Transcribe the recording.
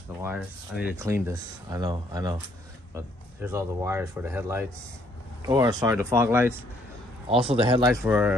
The wires. I need to clean this. I know. But here's all the wires for the headlights. Or sorry, the fog lights. Also the headlights for